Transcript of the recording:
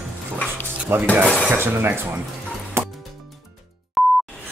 Delicious. Love you guys. Catch you in the next one.